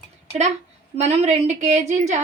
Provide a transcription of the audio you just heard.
ఇక్కడ మనం 2 కేజీలు.